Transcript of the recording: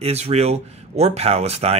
Israel or Palestine.